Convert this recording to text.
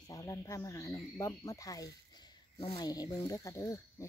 สาวลั่นพามาหาหน่อ บ่มาถ่ายหน่อไม้ให้เบิ่งเด้อค่ะเด้อ มื้อ